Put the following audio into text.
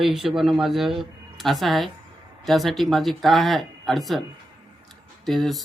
हिशोबानं माझं असं आहे, त्यासाठी माझी का आहे अडचण ते.